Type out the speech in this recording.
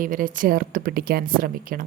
ഇവരെ ചേർത്ത് പിടിക്കാൻ ശ്രമിക്കണം.